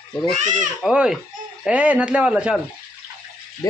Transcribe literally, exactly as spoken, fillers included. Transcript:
तो दोस्तों देख, ओए ए नतले वाला चल।